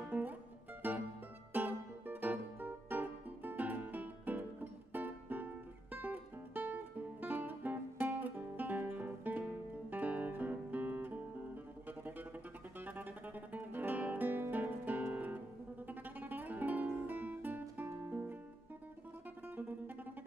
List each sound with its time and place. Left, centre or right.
0.1 s music: right